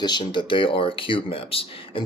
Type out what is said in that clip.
That they are cubemaps. And